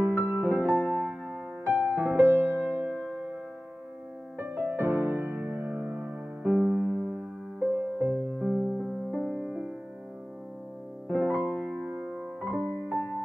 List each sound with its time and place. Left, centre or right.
0.0 s music: right
0.7 s music: centre
2.1 s music: right
4.4 s music: right
6.4 s music: centre
8.5 s music: centre
11.1 s piano: right